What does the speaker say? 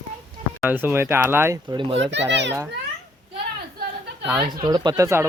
माणसं माहिती आलाय थोडी मदत करायला. माणसं थोडं पत्ता चाडू.